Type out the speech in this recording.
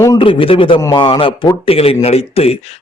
3 விதவிதமான போட்டிகளை நடத்தி.